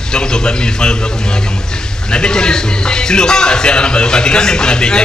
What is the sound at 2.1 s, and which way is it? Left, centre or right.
A man's voice, centre.